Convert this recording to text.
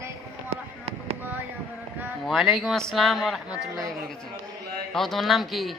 ওয়ালাইকুম আসসালাম ওয়া রাহমাতুল্লাহি ওয়া বারাকাতুহু। বাবা, তোমার নাম কি?